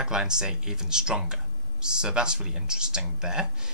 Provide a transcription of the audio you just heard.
Tagline say even stronger. So that's really interesting there.